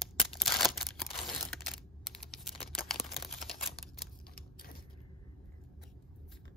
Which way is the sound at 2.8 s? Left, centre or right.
Centre.